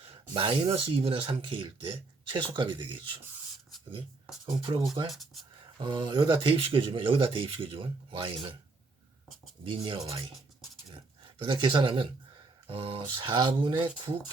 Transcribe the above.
마이너스 2분의 3k일 때 최소값이 되겠죠. 여기 그럼 풀어볼까요? 여기다 대입시켜주면 y는 linear y 여기다 계산하면 4분의 9.